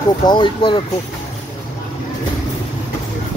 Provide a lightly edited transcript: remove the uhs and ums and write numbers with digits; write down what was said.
को पाँव इक्वल रखो।